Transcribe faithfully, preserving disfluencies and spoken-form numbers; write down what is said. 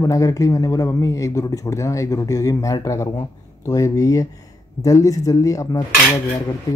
बना के रख ली। मैंने बोला मम्मी एक दो रोटी छोड़ देना, एक दो रोटी होगी मैं ट्राई करूँगा। तो ये यही है, जल्दी से जल्दी अपना तवा तैयार करते।